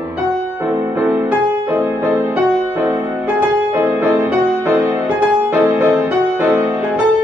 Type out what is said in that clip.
(no speech)